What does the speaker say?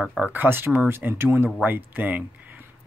our customers and doing the right thing.